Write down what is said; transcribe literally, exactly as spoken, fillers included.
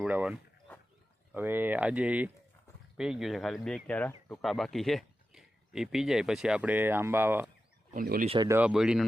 ઉડાવવાનું. હવે આજે એ પી ગયું છે, ખાલી બે ક્યારા ટૂંકા બાકી છે, એ પી જાય પછી આપણે આંબા ઓલી સાઈડ દવા બોયડીનું.